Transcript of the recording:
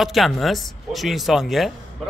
Sotganmiz shu insonga.